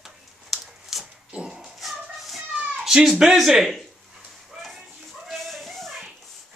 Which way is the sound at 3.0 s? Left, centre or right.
Centre.